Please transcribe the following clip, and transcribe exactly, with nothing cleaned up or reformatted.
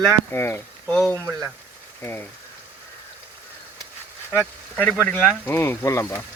இல்லை, ஆ. போகவும் இல்லை. ஆ. கறி போட்டுக்கலாம். ம், போடலாம்ப்பா.